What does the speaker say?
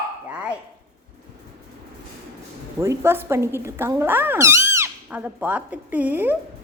White wash பண்ணிக்கிட்டு இருக்காங்களா? அதை பார்த்துட்டு.